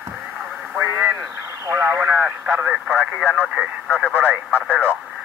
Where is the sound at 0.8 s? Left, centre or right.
Right.